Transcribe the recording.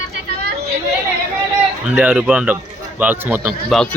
250 రూపాయలు ఉంటాం బాక్స్ మొత్తం. బాక్స్.